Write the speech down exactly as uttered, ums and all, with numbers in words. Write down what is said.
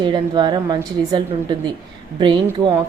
చేయడం ద్వారా మంచి రిజల్ట్ ఉంటుంది. బ్రెయిన్కు.